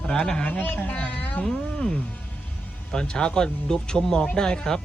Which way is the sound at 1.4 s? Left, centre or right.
Centre.